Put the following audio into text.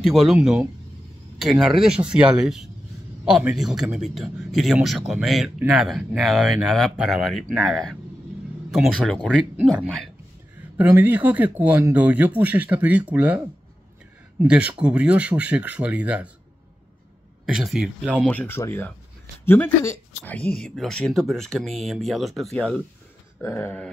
Antiguo alumno que en las redes sociales, oh, me dijo que me invitó, que iríamos a comer, nada, nada de nada para variar, nada. Como suele ocurrir, normal. Pero me dijo que cuando yo puse esta película, descubrió su sexualidad. Es decir, la homosexualidad. Yo me quedé ahí, lo siento, pero es que mi enviado especial.